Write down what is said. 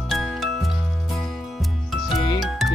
Kasi.